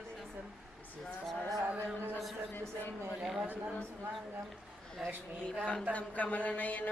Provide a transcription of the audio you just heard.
Lakshmikantham కమలనయనం.